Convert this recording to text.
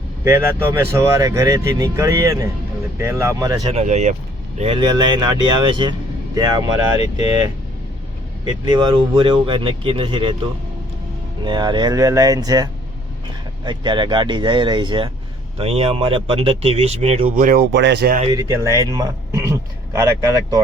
પહેલાં તો અમે સવારે ઘરેથી નીકળીએ ને એટલે પહેલાં અમારે છે ને જોઈએ રેલવે લાઈન આડી આવે છે, ત્યાં અમારે આ રીતે કેટલી વાર ઊભું રહેવું કાંઈ નક્કી નથી રહેતું. ને આ રેલવે લાઈન છે, અત્યારે ગાડી જઈ રહી છે, તો અહીંયા અમારે 15થી 20 મિનિટ ઊભું રહેવું પડે છે આવી રીતે લાઈનમાં. ક્યારેક ક્યારેક તો.